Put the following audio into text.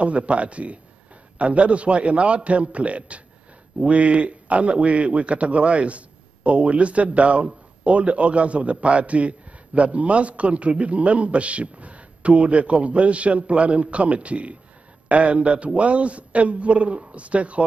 Of the party. And that is why in our template, we categorized or we listed down all the organs of the party that must contribute membership to the convention planning committee. And that once every stakeholder